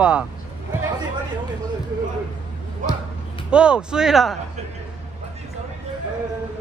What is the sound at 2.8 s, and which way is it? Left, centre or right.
Speech, right.